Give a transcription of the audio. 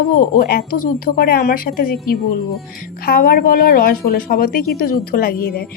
ও এত যুদ্ধ করে আমার সাথে যে কি বলবো, খাবার বলো আর রস বলো সবাতেই কিন্তু যুদ্ধ লাগিয়ে দেয়।